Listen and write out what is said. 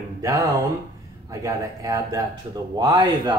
Down, I got to add that to the y value.